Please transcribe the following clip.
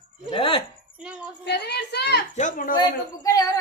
ఏ, పెదవీర్సు. చెప్పు. బుగ్గలు ఎవరు?